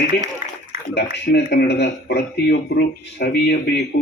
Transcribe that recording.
ದಕ್ಷಿಣ ಕನ್ನಡದ ಪ್ರತಿಯೊಬ್ಬರು ಸವಿಯಬೇಕು.